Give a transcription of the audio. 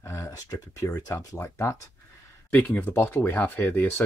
A strip of Puritabs like that. Speaking of the bottle, we have here the